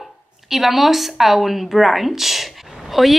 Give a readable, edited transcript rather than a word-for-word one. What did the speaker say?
Y vamos a un brunch. Hoy.